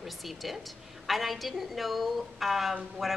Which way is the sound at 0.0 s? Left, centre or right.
Centre.